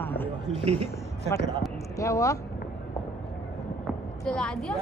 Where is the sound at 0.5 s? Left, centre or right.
Right.